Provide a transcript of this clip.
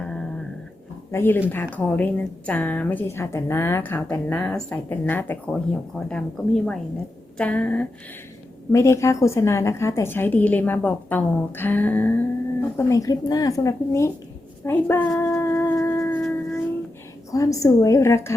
และอย่าลืมทาคอด้วยนะจ๊ะ ไม่ใช่ทาแต่หน้าขาวแต่หน้าใสแต่หน้าแต่คอเหี่ยวคอดำก็ไม่ไหวนะจ๊ะ ไม่ได้ค่าโฆษณานะคะ แต่ใช้ดีเลยมาบอกต่อค่ะ พบกันใหม่คลิปหน้าสำหรับคลิปนี้บ๊ายบาย ความสวยราคา